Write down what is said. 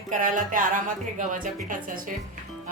करायला ते आरामात हे गव्हाच्या पिठाचे असे.